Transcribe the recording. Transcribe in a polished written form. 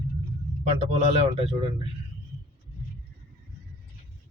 పంట పొలాలే ఉంటాయి చూడండి.